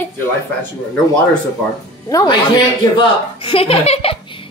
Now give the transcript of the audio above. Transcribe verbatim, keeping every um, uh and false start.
Is your life fast? No water so far. No. I can't give up.